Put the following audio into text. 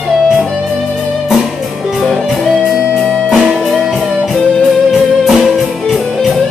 (no speech)